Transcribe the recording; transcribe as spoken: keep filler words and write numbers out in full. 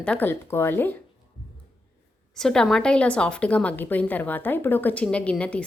అంతా కలుపుకోవాలి. సో టమాటా ఇలా సాఫ్ట్గా మగ్గిపోయిన తర్వాత ఇప్పుడు ఒక చిన్న గిన్నె తీసుకు.